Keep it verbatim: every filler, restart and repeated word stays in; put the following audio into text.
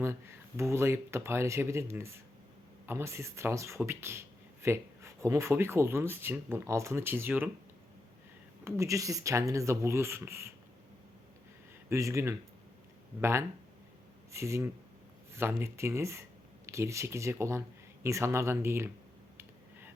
Buğulayıp da paylaşabilirdiniz. Ama siz transfobik ve homofobik olduğunuz için, bunun altını çiziyorum. Bu gücü siz kendinizde buluyorsunuz. Üzgünüm. Ben sizin zannettiğiniz geri çekecek olan insanlardan değilim.